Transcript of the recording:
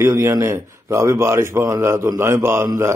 ہوندیاں نیں، راہ وی بارش پا دیندا، دھنداں وی پا دیندا۔